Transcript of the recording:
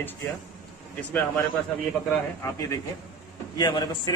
किया, जिसमें हमारे पास अब ये बकरा है, आप ये देखें, ये हमारे पास सिर्फ।